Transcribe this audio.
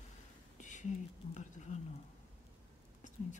Dzisiaj bombardowano.